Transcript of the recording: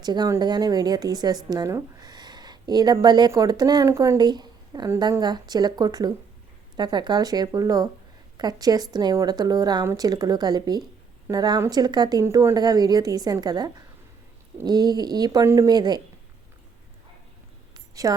పచ్చిగా ఉండగానే వీడియో తీసేస్తున్నాను. ఇలా భలే కొడుతున్నాయి అనుకోండి అందంగా చిలకొట్లు రకరకాల షేపుల్లో కట్ చేస్తున్నాయి ఉడతలు రామచిలుకలు కలిపి. నా రామచిలుక తింటూ ఉండగా వీడియో తీశాను కదా, ఈ పండు మీదే.